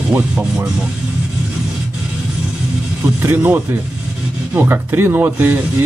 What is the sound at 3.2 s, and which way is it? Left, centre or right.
Speech, right.